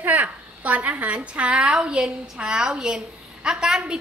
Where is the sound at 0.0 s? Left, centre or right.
Right.